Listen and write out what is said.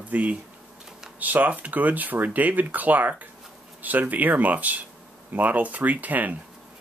The Softgoods for a David Clark set of earmuffs, model 310.